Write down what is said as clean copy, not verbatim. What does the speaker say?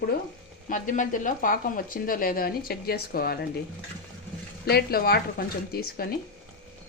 ఇప్పుడు మధ్య మధ్యలో పాకం వచ్చిందో లేదో అని చెక్ చేసుకోవాలండి. ప్లేట్లో వాటర్ కొంచెం తీసుకొని.